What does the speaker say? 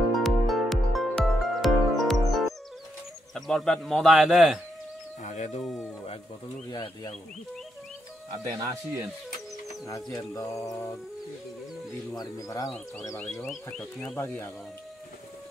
Te bor pet mod agede? Age do, ek bodol guri agede ago. Ar de na siyen? Na siyen do di nw parim parapang, tore bade yo 500 tenga bagi agon.